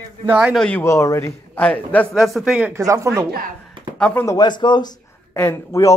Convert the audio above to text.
No, I know you will already. That's the thing, because I'm from the West Coast, and we all.